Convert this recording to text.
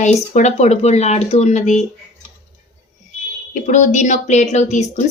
Rice కూడా పొడి పొడిలాడుతూ ఉన్నది. ఇప్పుడు దీన్ని ఒక ప్లేట్లోకి తీసుకుని.